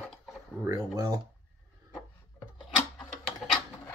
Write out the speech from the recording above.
Real well.